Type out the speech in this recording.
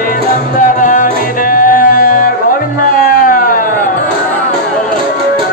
Govinda.